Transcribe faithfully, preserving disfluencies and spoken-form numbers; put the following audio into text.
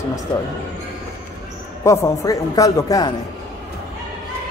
Storia. Qua fa un, fre- un caldo cane.